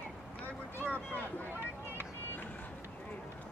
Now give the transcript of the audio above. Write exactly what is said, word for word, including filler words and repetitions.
Play with purpose.